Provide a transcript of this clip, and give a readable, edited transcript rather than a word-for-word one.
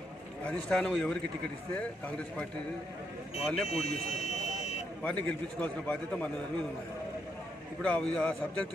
అధిష్టానం ఎవరికి టికెట్ ఇస్తే కాంగ్రెస్ పార్టీ వాళ్ళే పోటీ చేస్తారు. వారిని గెలిపించుకోవాల్సిన బాధ్యత మన మీద ఉన్నది. ఇప్పుడు ఆ సబ్జెక్ట్.